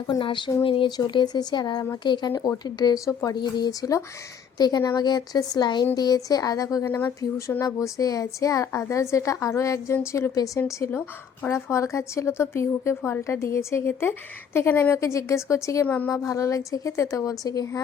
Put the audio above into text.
দেখো নার্সিংহোমে নিয়ে চলে এসেছি। আর আমাকে এখানে ওটি ড্রেসও পরিয়ে দিয়েছিল। তো এখানে আমাকে একটা স্লাইন দিয়েছে। আর দেখো এখানে আমার পিহু সোনা বসে আছে। আর আদার্স যেটা আরও একজন ছিল পেশেন্ট ছিল, ওরা ফল খাচ্ছিলো, তো পিহুকে ফলটা দিয়েছে খেতে। তো এখানে আমি ওকে জিজ্ঞেস করছি কি মাম্মা ভালো লাগছে খেতে? তো বলছে কি হ্যাঁ।